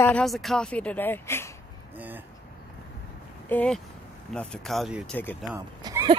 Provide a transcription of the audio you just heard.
Dad, how's the coffee today? Yeah. Eh. Enough to cause you to take a dump.